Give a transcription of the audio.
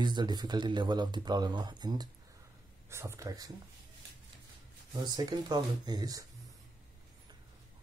The difficulty level of the problem in subtraction. Now, the second problem is